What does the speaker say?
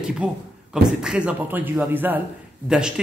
Kippour, comme c'est très important, il dit le Arizal, d'acheter.